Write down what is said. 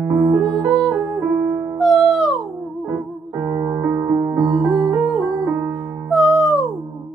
Ooh, ooh, ooh, ooh.